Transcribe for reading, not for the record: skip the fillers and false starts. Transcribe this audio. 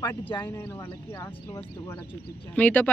పాటు జాయిన్ అయిన వాళ్ళకి హాస్టల్ వసతి కూడా చూపించాను. మీతో.